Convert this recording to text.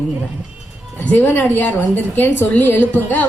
சிவனடியார் வந்திருக்கேன்னு சொல்லி எழுப்புங்க.